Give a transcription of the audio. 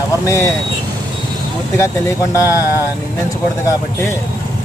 ఎవరిని పూర్తిగా తెలియకుండా నిందించకూడదు కాబట్టి.